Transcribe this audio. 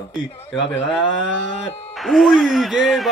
Y le va a pegar. ¡Uy! ¡Qué